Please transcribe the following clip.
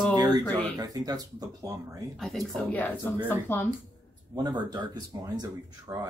Very pretty. Dark. I think that's the plum, right? I think so, yeah. Some plums. One of our darkest wines that we've tried.